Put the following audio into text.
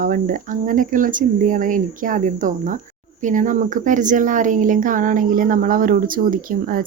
അങ്ങനെയൊക്കെയുള്ള ചിന്തയാണ് എനിക്ക് ആദ്യം തോന്നുക. പിന്നെ നമുക്ക് പരിചയമുള്ള ആരെങ്കിലും കാണുകയാണെങ്കിൽ നമ്മൾ അവരോട് ചോദിക്കും.